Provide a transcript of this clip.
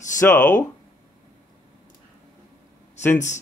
So, since